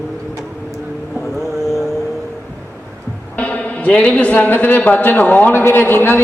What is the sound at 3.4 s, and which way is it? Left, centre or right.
A man's voice, centre.